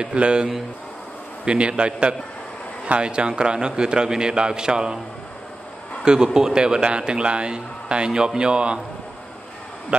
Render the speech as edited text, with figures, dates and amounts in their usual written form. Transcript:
ភ្លើង វិនាសដោយទឹក ហើយចុងក្រោយនោះគឺត្រូវវិនាសដោយខ្យល់ គឺពពួកទេវតាទាំងឡាយតែញាប់ញ័រ។